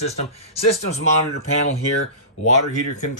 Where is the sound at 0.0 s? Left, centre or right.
Left.